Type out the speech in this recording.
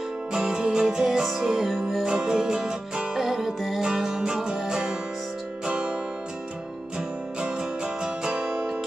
Maybe this year will be better than the last.